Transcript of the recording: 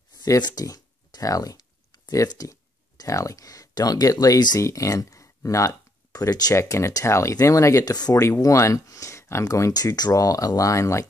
50, tally, 50, tally. Don't get lazy and not put a check in a tally. Then when I get to 41, I'm going to draw a line like